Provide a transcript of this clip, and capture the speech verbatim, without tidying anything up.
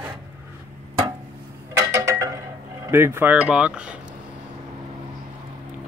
Big firebox.